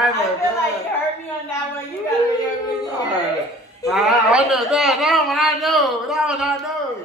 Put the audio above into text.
I feel like you heard me on that one. You got to hear me. I know that. That one I know. That one I know.